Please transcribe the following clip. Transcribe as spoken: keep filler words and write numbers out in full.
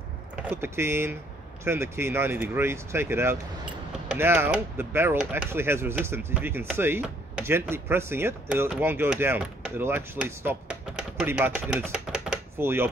Put the key in, turn the key ninety degrees, take it out. Now the barrel actually has resistance. If you can see, gently pressing it, it won't go down. It'll actually stop pretty much in its fully open.